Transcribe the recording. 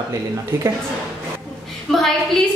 आप ले लेना, ठीक है? भाई प्लीज।